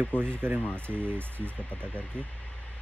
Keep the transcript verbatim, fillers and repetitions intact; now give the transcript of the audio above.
कोशिश करें वहाँ से इस चीज़ का पता करके।